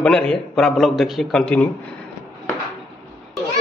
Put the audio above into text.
बने रहिए, पूरा ब्लॉग देखिए कंटिन्यू।